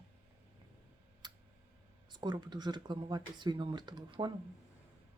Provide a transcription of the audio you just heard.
Скоро буду вже рекламувати свій номер телефону.